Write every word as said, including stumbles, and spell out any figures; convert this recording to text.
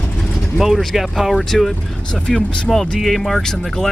Motor's got power to it. So a few small D A marks in the glass.